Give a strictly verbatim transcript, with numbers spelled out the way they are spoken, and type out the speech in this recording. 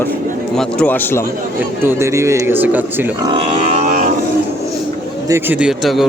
মাত্র আসলাম, একটু দেরি হয়ে গেছে, কাজ ছিল। দেখি দুই একটা গরু।